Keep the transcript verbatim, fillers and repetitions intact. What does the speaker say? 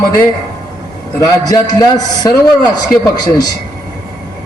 मध्ये राज्यातल्या सर्व राजकीय पक्षांशी.